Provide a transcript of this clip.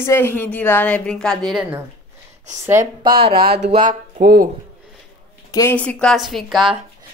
Bezerrinho de lá não é brincadeira não. Separado a cor. Quem se classificar.